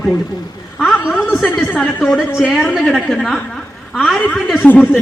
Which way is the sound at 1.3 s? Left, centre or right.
Left.